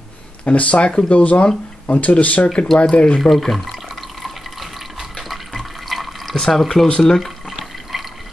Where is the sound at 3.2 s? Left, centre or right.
Centre.